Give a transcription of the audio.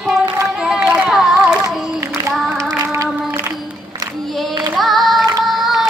पुण्य कथा श्री राम की, ये रामायण।